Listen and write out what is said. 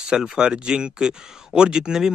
sulphur, zinc और जितने भी